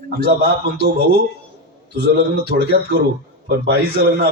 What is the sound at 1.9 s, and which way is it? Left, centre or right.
A man's voice, right.